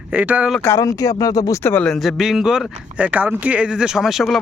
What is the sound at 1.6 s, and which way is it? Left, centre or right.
Speech, left.